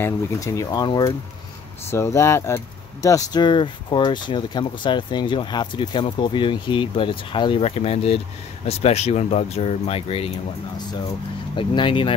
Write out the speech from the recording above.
And we continue onward. So that, a duster, of course, you know, the chemical side of things. You don't have to do chemical if you're doing heat, but it's highly recommended, especially when bugs are migrating and whatnot. So like 99%